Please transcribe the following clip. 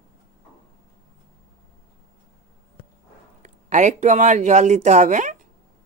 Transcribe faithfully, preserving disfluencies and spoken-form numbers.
আর একটু আমার জল দিতে হবে।